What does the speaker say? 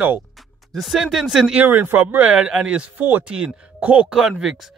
Now, the sentencing hearing for Brian and his 14 co-convicts